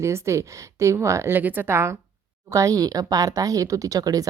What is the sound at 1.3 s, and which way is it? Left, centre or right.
Speech, right.